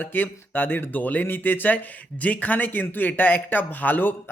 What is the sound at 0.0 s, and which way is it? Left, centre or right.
A man's voice, left.